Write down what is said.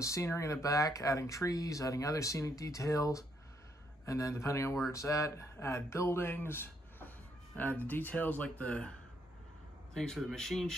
Scenery in the back, adding trees, adding other scenic details, and then depending on where it's at, add buildings, add the details like the things for the machine.